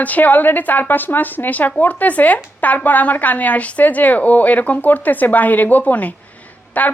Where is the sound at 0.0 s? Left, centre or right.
Left.